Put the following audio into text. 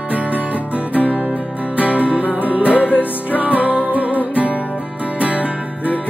My love is strong. There